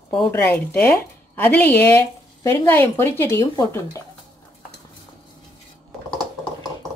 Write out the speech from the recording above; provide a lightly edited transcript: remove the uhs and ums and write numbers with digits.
Powder ஆகிடுத்து. அதுலேயே பெருங்காயம் பொரிச்சதையும் போட்டுக்கிட்டேன்.